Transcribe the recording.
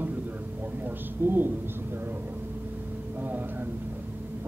Or more schools of their own, and